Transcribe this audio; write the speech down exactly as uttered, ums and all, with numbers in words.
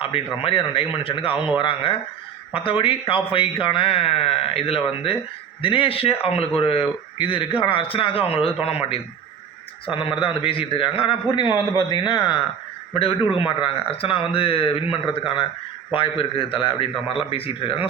அப்படின்ற மாதிரி அந்த டைமென்ஷனுக்கு அவங்க வராங்க. மற்றபடி டாப் ஃபைவ்க்கான இதில் வந்து தினேஷ் அவங்களுக்கு ஒரு இது இருக்குது. ஆனால் அர்ச்சனாவுக்கு அவங்களுக்கு வந்து தோண மாட்டேங்குது. ஸோ அந்த மாதிரி தான் வந்து பேசிகிட்டு இருக்காங்க. ஆனால் பூர்ணிமா வந்து பார்த்தீங்கன்னா விட்டு விட்டு கொடுக்க மாட்றாங்க. அர்ச்சனா வந்து வின் பண்ணுறதுக்கான வாய்ப்பு இருக்குது தலை அப்படின்ற மாதிரிலாம் பேசிகிட்டு இருக்காங்க.